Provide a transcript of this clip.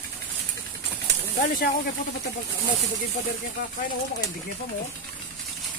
Dali siya ako kay puto puto mo si bagay pader kay kakay na mo baka hindi pa mo.